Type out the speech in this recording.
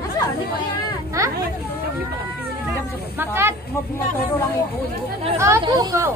Hah? Makan? Oh, tu kau.